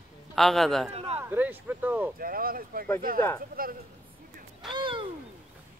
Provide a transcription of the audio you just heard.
هغه ده. 63 شپږیزه.